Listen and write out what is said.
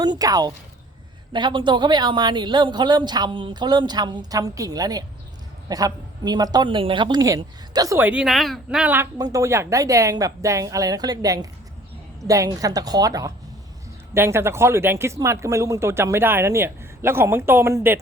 รุ่นเก่า นะครับบางตัวเขาไปเอามานี่เขาเริ่มชำกิ่งแล้วเนี่ย นะครับ มีมาต้นหนึ่งนะครับเพิ่งเห็นก็สวยดีนะน่ารักบางตัวอยากได้แดงแบบแดงอะไรนะเขาเรียกแดง แดงซันตาคลอสเหรอ แดงซันตาคลอสหรือแดงคริสต์มาสก็ไม่รู้บางตัวจำไม่ได้นะเนี่ยแล้วของบางโตมันเด็ด